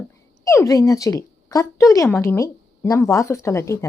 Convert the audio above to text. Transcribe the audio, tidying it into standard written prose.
இன்றைய நற்செய்தி, கர்த்தருடைய மகிமை நம் வாசஸ்தலத்தை.